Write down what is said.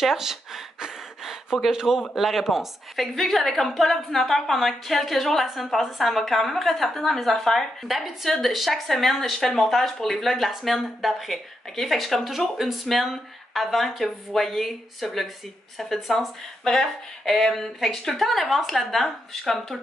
Cherche. Faut que je trouve la réponse. Fait que vu que j'avais comme pas l'ordinateur pendant quelques jours la semaine passée, ça m'a quand même retardé dans mes affaires. D'habitude, chaque semaine, je fais le montage pour les vlogs de la semaine d'après. Ok? Fait que je suis comme toujours une semaine avant que vous voyez ce vlog-ci. Ça fait du sens. Bref, fait que je suis tout le temps en avance là-dedans. Je suis comme tout le